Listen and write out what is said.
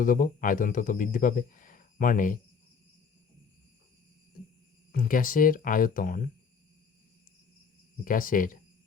দেবো আয়তন তত বৃদ্ধি পাবে। মানে গ্যাসের আয়তন, গ্যাসের